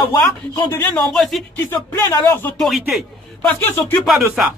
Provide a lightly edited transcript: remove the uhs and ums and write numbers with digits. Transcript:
Voir qu'on devient nombreux ici qui se plaignent à leurs autorités. Parce qu'ils ne s'occupent pas de ça.